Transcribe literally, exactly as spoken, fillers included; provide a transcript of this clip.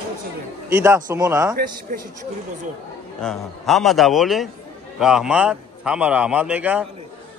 И даҳ сомон, а? Пеш пеши чукури бозор. Ҳама доволен, раҳмат, ҳама раҳмат меган.